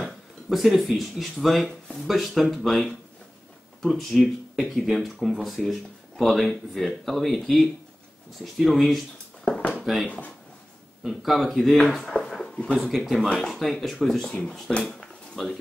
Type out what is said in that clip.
Uma cena fixe, isto vem bastante bem protegido aqui dentro, como vocês podem ver. Ela vem aqui, vocês tiram isto, tem um cabo aqui dentro, e depois o que é que tem mais? Tem as coisas simples, tem basicamente